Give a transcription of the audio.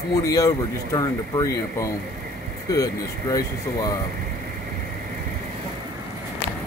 20 over just turning the preamp on. Goodness gracious alive.